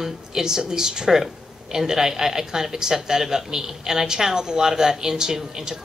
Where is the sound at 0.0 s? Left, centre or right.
Centre.